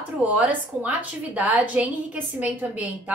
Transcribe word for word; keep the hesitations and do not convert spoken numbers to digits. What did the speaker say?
Horas com atividade, enriquecimento ambiental.